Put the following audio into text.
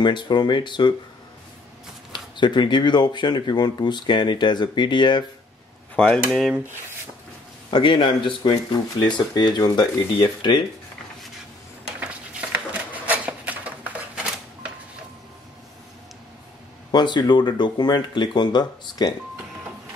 From it. So it will give you the option if you want to scan it as a PDF, file name. Again, I'm just going to place a page on the ADF tray. Once you load a document, click on the scan.